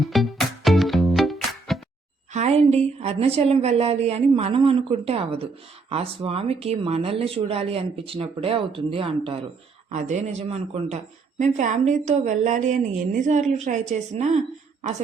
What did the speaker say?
Hi అండి, అరుణాచలం వెళ్ళాలి అని మనం అనుకుంటే అవదు. ఆ స్వామికి మనల్ని చూడాలి అనిపించినప్పుడే అవుతుంది అంటారు. అదే నిజం అనుకుంటా. మేము ఫ్యామిలీతో వెళ్ళాలి అని ఎన్నిసార్లు ట్రై చేసినా అసలు.